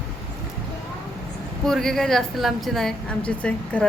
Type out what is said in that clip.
पोरगी काय जास्त लांबची नाही, आमचीच आहे घरात.